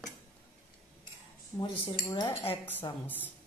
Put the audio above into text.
মরিচের গুঁড়া 1 চামচ।